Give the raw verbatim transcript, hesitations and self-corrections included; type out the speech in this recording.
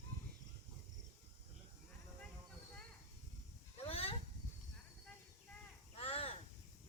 ஆ.